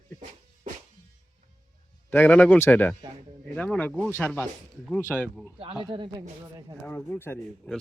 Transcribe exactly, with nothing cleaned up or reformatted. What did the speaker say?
ট্যাংরা না গুলশা এটা? এটা মনে হয় গুলশার বাস, গুলশা হইব, গুলশারই।